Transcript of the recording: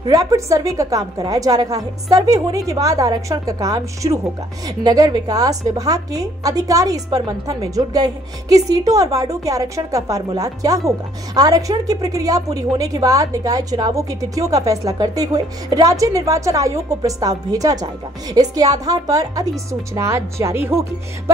Rapid सर्वे का काम कराया जा रहा है। सर्वे होने के बाद आरक्षण का काम शुरू होगा। नगर विकास विभाग के अधिकारी इस पर मंथन में जुट गए हैं कि सीटों और वार्डों के आरक्षण का फार्मूला क्या होगा। आरक्षण की प्रक्रिया पूरी होने के बाद निकाय चुनावों की तिथियों का फैसला करते हुए राज्य निर्वाचन आयोग को प्रस्ताव भेजा जाएगा। इसके आधार पर अधिसूचना जारी होगी।